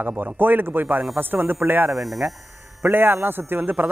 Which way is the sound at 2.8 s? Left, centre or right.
Right.